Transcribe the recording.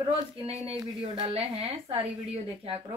रोज की नई नई वीडियो डाले हैं, सारी वीडियो देखा करो।